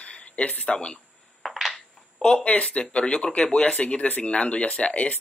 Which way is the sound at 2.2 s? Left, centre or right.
Left.